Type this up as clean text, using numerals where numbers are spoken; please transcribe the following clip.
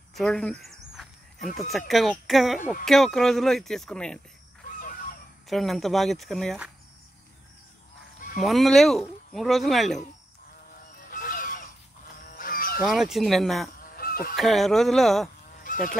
చూడండి ఎంత చక్కగా ఒకే ఒక్క రోజులో ఇది చేసుకున్నాయండి. చూడండి ఎంత బాగా ఇచ్చుకున్నాయా. మొన్న లేవు, 3 రోజులు నాడు లేవు. వాన వచ్చింది నిన్న, ఒక్క రోజులో ఎట్లా.